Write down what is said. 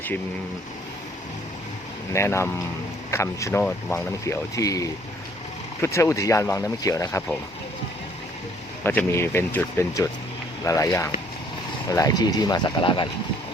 ชิม แนะนำคำชะโนดวังน้ำเขียวที่ พุทธอุทยานวังน้ำเขียวนะครับผม ก็จะมีเป็นจุดเป็นจุดหลาย ๆ อย่าง หลายที่ที่มาสักการะกัน